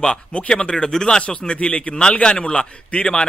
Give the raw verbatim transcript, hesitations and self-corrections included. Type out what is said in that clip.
മുഖ്യമന്ത്രിയുടെ ദുരിതാശ്വാസ നിധിയിലേക്ക് നൽകാനുമുള്ള തീരുമാനം.